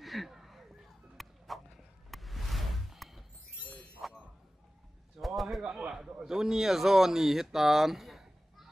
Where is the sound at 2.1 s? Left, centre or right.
Centre.